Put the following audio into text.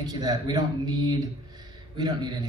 You that we don't need any.